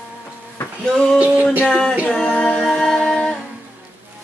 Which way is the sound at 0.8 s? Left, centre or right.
Centre.